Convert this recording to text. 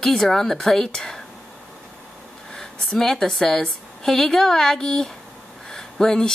Cookies are on the plate. Samantha says, "Here you go, Aggie." When